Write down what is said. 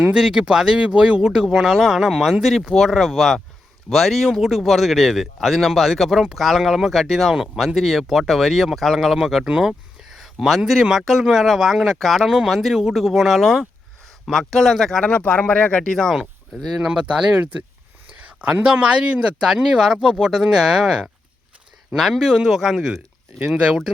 மந்திரிக்கு பதவி போய் வீட்டுக்கு போனாலும், ஆனால் மந்திரி போடுற வரியும் வீட்டுக்கு போகிறது கிடையாது. அது நம்ம அதுக்கப்புறம் காலங்காலமாக கட்டி தான் ஆகணும். மந்திரியை போட்ட வரியை காலங்காலமாக கட்டணும். மந்திரி மக்கள் மேலே வாங்கின கடனும் மந்திரி வீட்டுக்கு போனாலும் மக்கள் அந்த கடனை பரம்பரையாக கட்டி தான் ஆகணும். இது நம்ம தலையெழுத்து. அந்த மாதிரி இந்த தண்ணி வரப்போ போட்டதுங்க நம்பி வந்து உக்காந்துக்குது. இந்த விட்டு.